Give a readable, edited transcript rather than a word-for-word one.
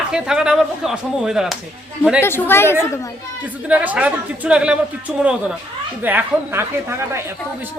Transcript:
খেয়ে থাকাটা আমার পক্ষে অসম্ভব হয়ে দাঁড়াচ্ছে। মানে মুখটা শুকায় গেছে তোমার। কিছুদিন আগে সারাদিন কিচ্ছু না খেলে আমার কিচ্ছু মনে হতো না, কিন্তু এখন না খেয়ে থাকাটা এত বেশি।